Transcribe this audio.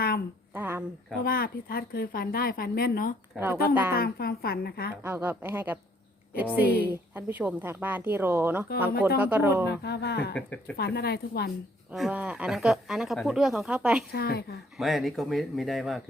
ม ตาม ครับ เพราะว่าพี่ทัศน์เคยฝันได้ฝันแม่นเนาะ เรา ก็ต้องมา ก็ตาม ตามความฝันนะคะ เอาก็ไปให้กับ FC ท่านผู้ชมทางบ้านที่รอเนาะ ก็ บางคน ไม่ต้อง เขาก็รอ พูดนะคะว่าฝันอะไรทุกวัน เพราะว่าอันนั้นเขาพูดเรื่องของเขาไป ใช่ค่ะ ไม่อันนี้ก็ไม่ได้ว่า